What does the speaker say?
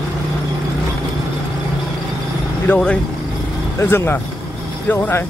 Đi đâu đây? Lên rừng à? Đi đâu thế này?